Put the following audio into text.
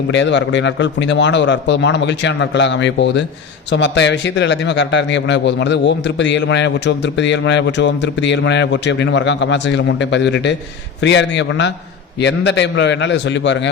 கிடையாது. வரக்கூடிய நாட்கள் புனிதமான ஒரு அற்புதமான மகிழ்ச்சியான நாட்களாக அமைய போகுது. ஸோ மற்ற விஷயத்தில் எல்லாத்தையுமே கரெக்டாக இருந்தீங்க அப்படின்னா போதுமானது. ஓம் திருப்பதி ஏழுமலையான போற்றி, ஓம் திருப்பதி ஏழுமலையான போற்றி, ஓம் திருப்பதி ஏழுமலையான போற்றி அப்படின்னு மறக்காம கமெண்ட் செக்ஷனில் 3 டைம் பதிவிட்டு ஃப்ரீயாக இருந்தீங்க அப்படின்னா எந்த டைமில் வேணாலும் இதை சொல்லி பாருங்கள்.